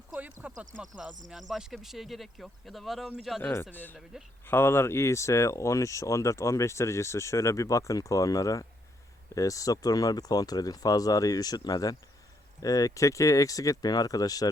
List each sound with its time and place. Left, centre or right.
0.1 s a sound: centre
0.8 s speech: centre
3.5 s speech: left